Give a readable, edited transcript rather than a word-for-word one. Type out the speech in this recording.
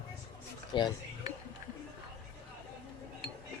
Yan.